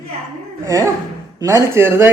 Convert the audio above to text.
എന്നാലും ചെറുതായി.